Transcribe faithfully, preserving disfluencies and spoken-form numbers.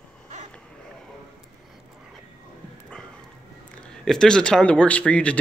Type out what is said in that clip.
If there's a time that works for you to